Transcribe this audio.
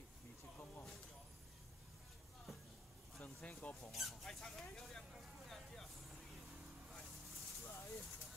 2705，两星高棚哦。来。